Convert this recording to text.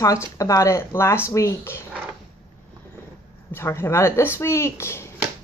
Talked about it last week. I'm talking about it this week.